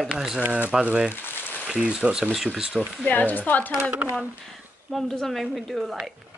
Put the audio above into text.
Guys, by the way, please don't send me stupid stuff. Yeah, I just thought I'd tell everyone, Mom doesn't make me do like.